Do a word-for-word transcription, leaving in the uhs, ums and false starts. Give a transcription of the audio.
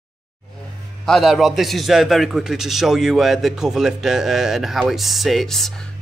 Hi there, Rob. This is uh, very quickly to show you uh, the cover lifter uh, and how it sits.